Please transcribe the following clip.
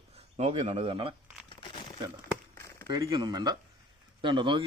നോക്കിയുന്നുണ്ട്. ഇത് കണ്ടേ, വേണ്ട, പേടിക്കൊന്നും വേണ്ട. ഇതുണ്ടോ, നോക്കി.